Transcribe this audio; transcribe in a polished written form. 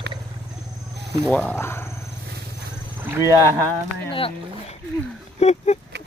Wah. गैया।